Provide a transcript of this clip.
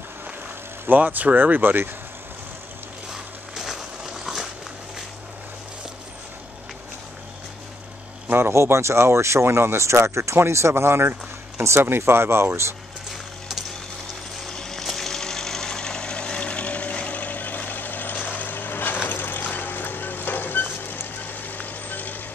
Lots for everybody. Not a whole bunch of hours showing on this tractor, 2,775 hours.